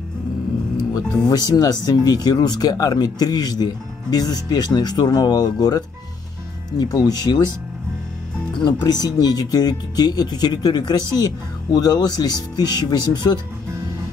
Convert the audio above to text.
Вот в 18 веке русская армия трижды безуспешно штурмовала город. Не получилось. Но присоединить эту территорию к России удалось лишь в 1800.